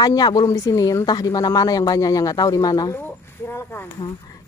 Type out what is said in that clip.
Banyak belum di sini, entah di mana-mana yang banyaknya, nggak tahu di mana. Perlu viralkan.